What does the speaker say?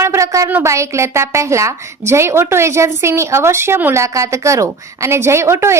પણ પ્રકારનું બાઇક લેતા પહેલા જય ઓટો એજન્સીની અવશ્ય મુલાકાત કરો અને જય ઓટો.